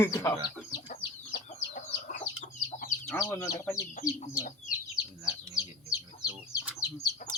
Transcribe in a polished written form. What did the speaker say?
เอาคนเราจะไปกินเลย นั่นแหละมันยังเย็นอยู่ในตู้.